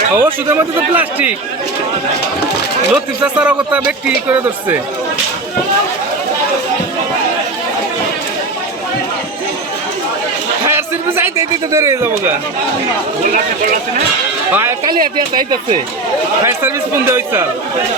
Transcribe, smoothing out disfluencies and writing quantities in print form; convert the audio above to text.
ওষুধের মধ্যে তো প্লাস্টিক। লতিফ চাচার অগত্যা ব্যক্তি করে ধরছে। ফায়ার সার্ভিস আইতে আইতে তো দেরি হয়ে যাবো গা। কালি হাতে আইতাছে fire service phone দেওয়া হইছাল।